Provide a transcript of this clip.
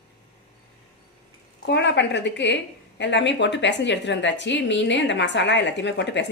Cola பண்ணுறதுக்கு எல்லாமே போட்டு பிசைஞ்சு எடுத்துகிட்டு வந்தாச்சு. மீன், இந்த மசாலா எல்லாத்தையுமே போட்டு பிசைஞ்சு.